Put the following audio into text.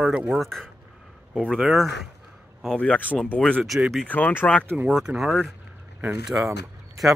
Hard at work over there. All the excellent boys at JB Contracting working hard. And Kevin.